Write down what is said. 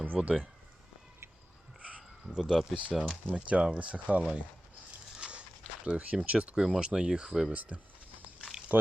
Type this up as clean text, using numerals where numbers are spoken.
Води. Вода після миття висихала і тобто хімчисткою можна їх вивести.